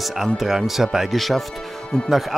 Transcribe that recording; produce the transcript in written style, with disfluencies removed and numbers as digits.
Andrangs herbeigeschafft und nach